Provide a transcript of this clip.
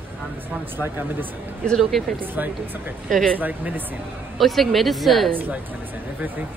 And this one, it's like a medicine. Is it okay if I take It's like, it's okay. Okay. It's like medicine. Oh, it's like medicine. Yeah, it's like medicine. Everything.